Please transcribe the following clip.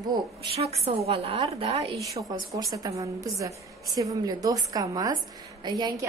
Bu shak sovg'alar-da, еще hozir ko'rsataman bizni sevimli doskamiz. Yangi.